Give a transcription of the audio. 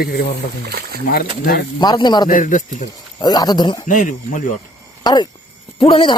मारत नाही, मारत नाही. आता धर ना. नाही रे, मला वाट. अरे, पुढं नाही धरा.